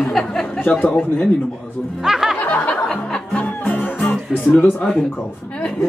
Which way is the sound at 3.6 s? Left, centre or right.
Left.